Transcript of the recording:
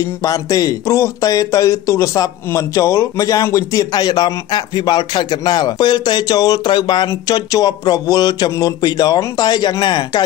បានទេ ព្រោះតេទៅទូរស័ព្ទមិនចូល។ ម្យ៉ាងវិញទៀត ឯកឧត្តមអភិបាលខេត្តកណ្ដាលពេលតេចូលត្រូវបានចុចជាប់រវល់ចំនួន2ដង តែយ៉ាងណាកា